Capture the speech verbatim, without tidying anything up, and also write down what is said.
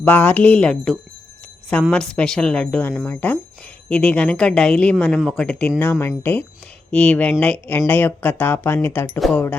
Barley laddu, summer special laddu అనమాట. ఇది కనుక డైలీ మనం ఒకటి తిన్నామంటే ఈ ఎండ ఎండ యొక్క తాపాన్ని తట్టుకోవడానికి.